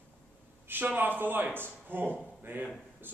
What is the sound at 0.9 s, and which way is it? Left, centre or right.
A man's voice, right.